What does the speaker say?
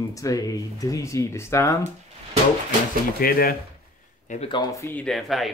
2, 3 zie je er staan. Oh, en dan zie je verder. Heb ik al een vierde en vijfde.